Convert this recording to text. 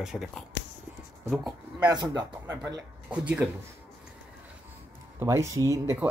ऐसे देखो, रुको मैं समझाता हूँ, मैं पहले खुद ही कर लूँ। तो भाई सीन देखो।